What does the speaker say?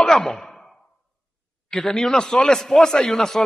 Que tenía una sola esposa y una sola